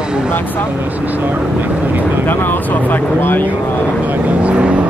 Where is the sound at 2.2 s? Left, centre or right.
Left.